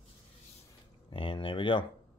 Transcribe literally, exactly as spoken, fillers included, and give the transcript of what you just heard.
And there we go.